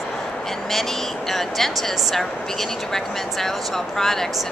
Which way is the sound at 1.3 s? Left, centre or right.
Centre.